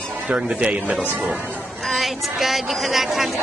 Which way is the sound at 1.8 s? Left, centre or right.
Centre.